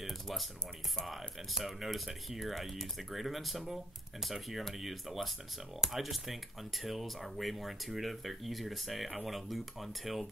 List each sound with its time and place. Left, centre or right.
0.0 s music: centre
0.9 s speech: centre